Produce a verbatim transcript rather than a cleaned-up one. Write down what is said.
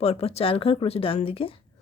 পরপর চার ঘর করেছি ডান দিকে।